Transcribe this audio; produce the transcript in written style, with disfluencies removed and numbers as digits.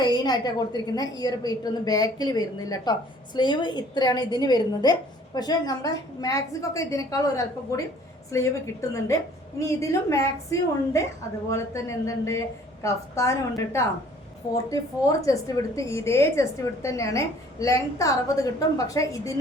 Plain ആയിട്ടാണ് കൊടുത്തിരിക്കുന്നത്. ഈ ഒരു പ്ലീറ്റ് ഒന്നും ബാക്കിൽ വരുന്നില്ല കേട്ടോ. സ്ലീവ് ഇത്രയാണ് ഇതിന് വരുന്നത്. പക്ഷേ നമ്മുടെ മാക്സിക്കൊക്കെ ഇതിനേക്കാളും ഒരല്പം കൂടി സ്ലീവ് കിട്ടുന്നുണ്ട്. ഇനി ഇതിലും മാക്സിയും ഉണ്ട്, അതുപോലെ തന്നെ എന്തുണ്ട്, കഫ്താനും ഉണ്ട് കേട്ടോ. 44 ചെസ്റ്റ് വിടുത്ത്, ഇതേ ചെസ്റ്റ് വിടുത്ത് തന്നെയാണ്. ലെങ്ത് 60 കിട്ടും. പക്ഷേ ഇതിന്.